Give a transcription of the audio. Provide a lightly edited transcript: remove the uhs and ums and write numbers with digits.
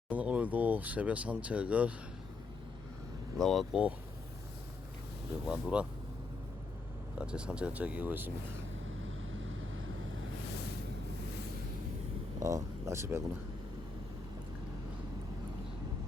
오늘도 새벽 산책을 나왔고 우리 마누랑 같이 산책을 즐기고 있습니다. 아, 낚시배구나.